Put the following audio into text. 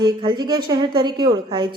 ખાલી જગ્યા શહેર તરીકે ઓળખાય.